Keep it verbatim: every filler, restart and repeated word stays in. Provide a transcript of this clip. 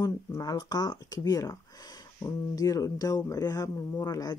معلقه كبيرة، وندير نداوم عليها من مورا العادة.